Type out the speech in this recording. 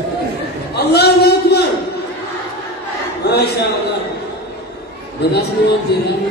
Allahu Akbar. Maasha Allah. Badhaasni waan ta'eef.